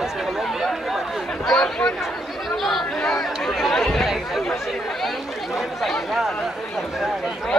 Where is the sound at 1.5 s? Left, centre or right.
Centre.